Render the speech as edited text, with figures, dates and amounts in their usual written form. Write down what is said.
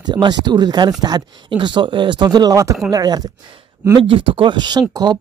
Man City u riday kaalin saddexaad, inkastoo Aston Villa 20 kun la ciyaartay. Ma jirto koox shan koob.